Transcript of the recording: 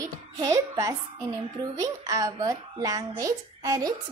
It helps us in improving our language and its